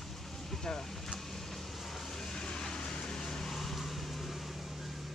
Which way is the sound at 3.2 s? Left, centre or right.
Centre.